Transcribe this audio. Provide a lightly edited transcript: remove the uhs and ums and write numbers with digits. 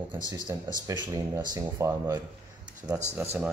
Consistent, especially in single fire mode. So that's a nice.